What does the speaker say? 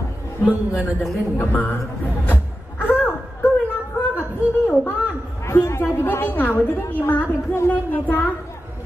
มึงอะนะจะเล่นกับม้า อ้าว ก็เวลาพ่อกับพี่ไม่อยู่บ้านเพียงใจจะได้ไม่เหงาจะได้มีม้าเป็นเพื่อนเล่นไงจ๊ะ